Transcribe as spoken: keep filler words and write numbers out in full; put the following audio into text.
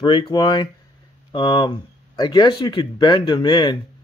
brake line. Um, I guess you could bend them in.